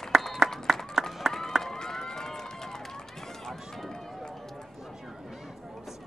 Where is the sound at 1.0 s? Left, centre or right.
Centre.